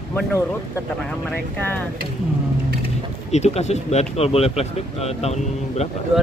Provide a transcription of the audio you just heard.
Menurut keterangan mereka. Itu kasus berarti kalau boleh flashback tahun berapa?